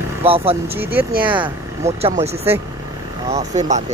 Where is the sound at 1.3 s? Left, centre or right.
Centre.